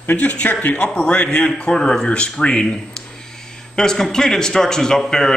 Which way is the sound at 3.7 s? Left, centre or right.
Centre.